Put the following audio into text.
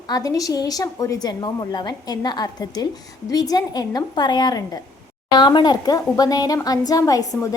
അതിനുശേഷം ഒരു ജന്മവുമുള്ളവൻ എന്ന അർത്ഥത്തിൽ ദ്വിജൻ എന്നും പറയാറുണ്ട്. ബ്രാഹ്മണർക്ക് ഉപനയനം 5-ാം വയസ്സ് മുതൽ.